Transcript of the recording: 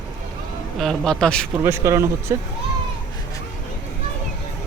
বাতাস প্রবেশ করানো হচ্ছে।